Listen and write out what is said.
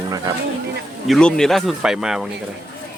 นะครับ อยู่ลุ่มนี่แหละเพิ่งไปมาวันนี้ก็ได้